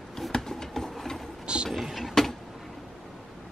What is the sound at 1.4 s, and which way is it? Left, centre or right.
Vehicle, right.